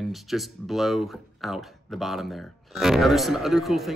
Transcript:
just blow out the bottom there. Now there's some other cool things.